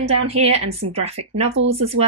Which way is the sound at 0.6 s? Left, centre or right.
Right.